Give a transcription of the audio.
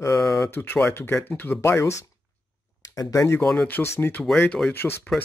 to try to get into the BIOS. And then you're gonna just need to wait, or you just press